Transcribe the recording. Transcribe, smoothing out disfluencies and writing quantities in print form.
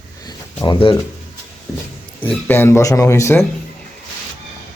আমাদের প্যান বসানো হয়েছে।